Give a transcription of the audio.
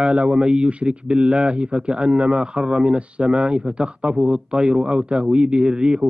ومن يشرك بالله فكأنما خر من السماء فتخطفه الطير أو تهوي به الريح.